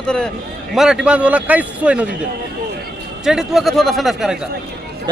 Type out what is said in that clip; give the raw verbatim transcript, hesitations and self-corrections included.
तर मराठी बांधवाला काहीच सोय नव्हती तिथे. चडीत वखत होता संडास करायचा.